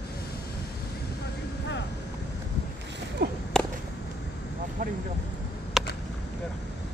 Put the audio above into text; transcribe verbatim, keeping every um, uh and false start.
아, 팔이 힘들어.